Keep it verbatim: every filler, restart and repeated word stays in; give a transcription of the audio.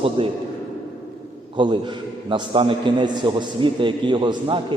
Господи, коли ж настане кінець цього світу, які його знаки?